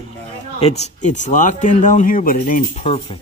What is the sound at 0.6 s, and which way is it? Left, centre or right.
Speech, left.